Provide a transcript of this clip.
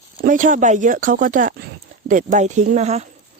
ไม่ชอบใบเยอะเขาก็จะ เด็ดใบทิ้งนะคะ